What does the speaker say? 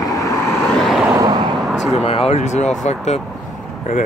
It's either my allergies are all fucked up, or